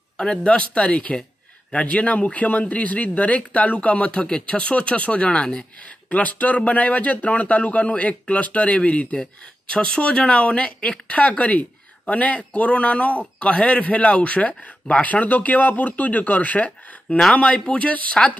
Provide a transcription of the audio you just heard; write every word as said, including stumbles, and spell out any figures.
અને દસ તારીખે રાજ્યના મુખ્યમંત્રી શ્રી દરેક તાલુકા મથકે છસો છસો જણાને ક્લસ્ટર બનાવ્યા છે, ત્રણ તાલુકાનું એક ક્લસ્ટર, એવી રીતે છસો જણાઓને એકઠા કરી અને કોરોનાનો કહેર ફેલાવશે. ભાષણ તો કેવા પૂરતું જ કરશે. નામ આપ્યું છે સાત.